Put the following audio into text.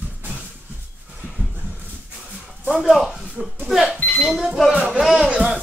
3秒。打て。自分で打ったら。